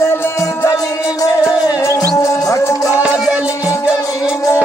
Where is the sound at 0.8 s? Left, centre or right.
Left.